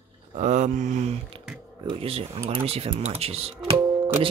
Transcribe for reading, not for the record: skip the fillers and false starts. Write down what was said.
Wait, what is it? I'm gonna let me see if it matches. Cause this.